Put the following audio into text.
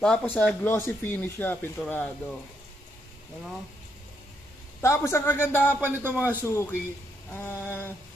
Tapos sa glossy finish siya, pinturado. Ano? Tapos ang kagandahan pa nito, mga suki,